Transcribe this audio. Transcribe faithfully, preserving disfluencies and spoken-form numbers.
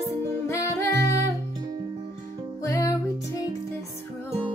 Doesn't matter where we take this road.